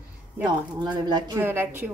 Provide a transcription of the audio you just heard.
Non, on enlève la queue. La queue.